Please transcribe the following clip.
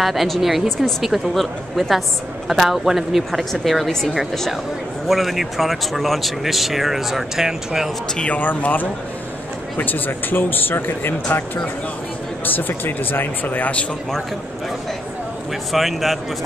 Engineering. He's going to speak with us about one of the new products that they're releasing here at the show. One of the new products we're launching this year is our 1012 TR model, which is a closed circuit impactor specifically designed for the asphalt market. We've found that with